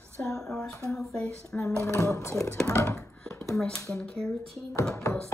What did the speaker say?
So I washed my whole face and I made a little TikTok for my skincare routine. I'll post.